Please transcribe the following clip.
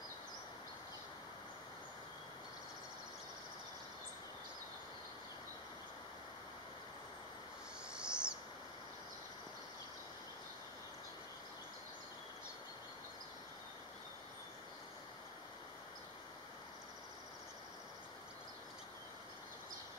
(no speech)